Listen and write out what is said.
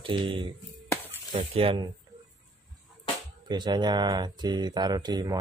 Di bagian biasanya ditaruh di.